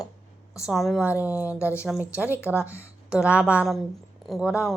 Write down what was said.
స్వామివారి దర్శనం ఇచ్చారు. ఇక్కడ తులాభారం కూడా.